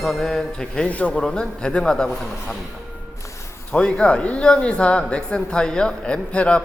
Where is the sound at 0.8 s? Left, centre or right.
Left.